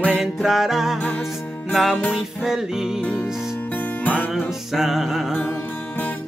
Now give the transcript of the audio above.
Entrarás na muito feliz mansão.